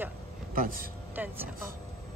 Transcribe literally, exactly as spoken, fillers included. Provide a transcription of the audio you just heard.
氮气。氮气啊。